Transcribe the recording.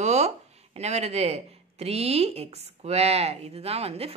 என்ன வருது? 3x square. இதுதான் வந்து.